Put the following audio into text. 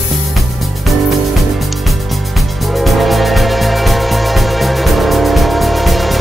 (no speech)